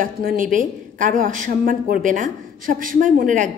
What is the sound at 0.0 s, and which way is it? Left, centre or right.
A woman's voice, right.